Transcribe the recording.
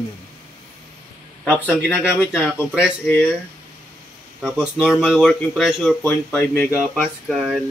Tapos ang ginagamit niya, compressed air. Tapos normal working pressure, 0.5 megapascal.